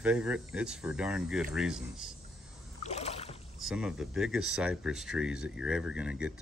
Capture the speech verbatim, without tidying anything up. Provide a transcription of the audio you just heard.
Favorite, it's for darn good reasons. Some of the biggest cypress trees that you're ever gonna get to.